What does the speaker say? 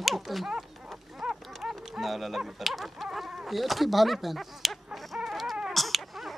نال والا وی پرتا۔ اے اچھی بھالی پین۔